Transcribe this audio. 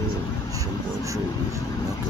Sometimes.